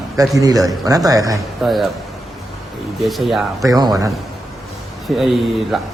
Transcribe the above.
ก็ที่นี่เลย วันนั้นต่อยกับใคร ต่อยกับไอ้เดชยา ไปว่างวันนั้น ที่ไอ้หลัก